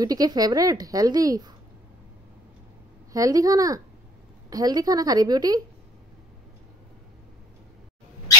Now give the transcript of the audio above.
Beauty के favourite healthy healthy खाना खा रही ब्यूटी।